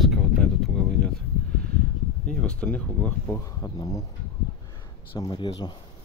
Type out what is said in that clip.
Вот на этот угол идет. И в остальных углах по одному саморезу.